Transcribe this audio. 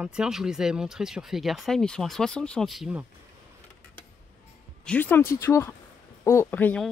Je vous les avais montrés sur Fegersheim, ils sont à 60 centimes. Juste un petit tour au rayon